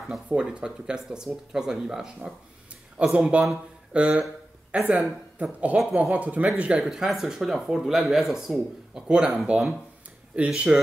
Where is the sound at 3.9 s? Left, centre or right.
Right.